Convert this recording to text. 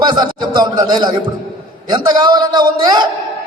Sir చెప్తా ఉంటాడు dialogue. ఇప్పుడు ఎంత కావాలన్నా ఉంది.